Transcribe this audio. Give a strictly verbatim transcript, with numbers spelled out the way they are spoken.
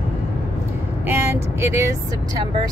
And it is September.